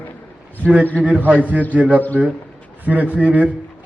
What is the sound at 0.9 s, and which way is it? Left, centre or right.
A man's voice, right.